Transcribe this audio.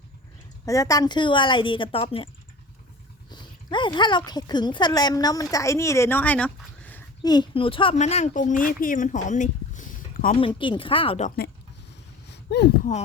เราจะตั้งชื่อว่าอะไรดีกระต๊อบเนี่ย เอ้ยถ้าเราขึงสแลมแล้วมันจะไอ้นี่เลยเนาะไอ้เนาะ นี่หนูชอบมานั่งตรงนี้พี่มันหอมนี่ หอมเหมือนกลิ่นข้าวดอกเนี่ย หอม